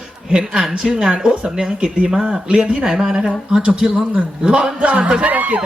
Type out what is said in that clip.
เห็นอ่านชื่องาน โอ้สำเนียงอังกฤษดีมาก เรียนที่ไหนมานะครับ อ๋อจบที่ลอนดอน ลอนดอนประเทศอังกฤษ